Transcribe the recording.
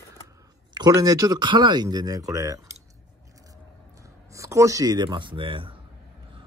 これね、ちょっと辛いんでね、これ。少し入れますね。